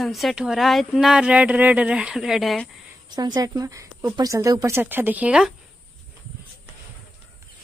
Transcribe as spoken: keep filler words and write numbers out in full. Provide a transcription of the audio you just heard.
Sunset हो रहा है, इतना red red red red है सनसेट में। ऊपर चलते, ऊपर से अच्छा दिखेगा।